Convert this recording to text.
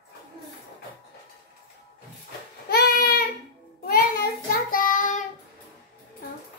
وين الزعتر؟